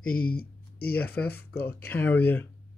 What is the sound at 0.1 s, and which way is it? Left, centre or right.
Speech, left.